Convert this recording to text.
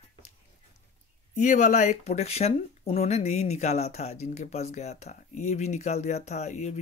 ये वाला एक प्रोटेक्शन उन्होंने नहीं निकाला था जिनके पास गया था, ये भी निकाल दिया था, ये भी।